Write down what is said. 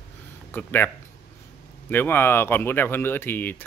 Cực đẹp. Nếu mà còn muốn đẹp hơn nữa thì.